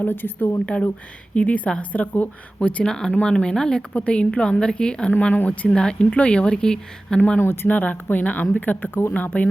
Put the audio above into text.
ఆలోచిస్తూ ఉంటాడు. ఇది సహస్రకు వచ్చిన అనుమానమేనా, లేకపోతే ఇంట్లో అందరికీ అనుమానం వచ్చిందా? ఇంట్లో ఎవరికి అనుమానం వచ్చినా రాకపోయినా అంబికత్తకు నాపైన.